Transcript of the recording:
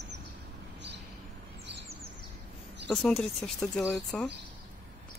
Посмотрите, что делается.